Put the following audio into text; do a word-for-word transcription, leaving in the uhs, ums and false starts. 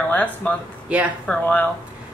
Last month. Yeah. For a while.